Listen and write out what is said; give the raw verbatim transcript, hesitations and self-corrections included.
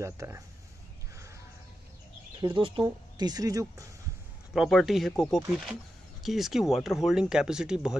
जाता है। फिर दोस्तों तीसरी जो प्रॉपर्टी है कोकोपीट की कि इसकी water holding capacity बहुत।